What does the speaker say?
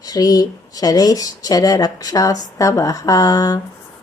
Shri शनैश्चररक्षास्तवः।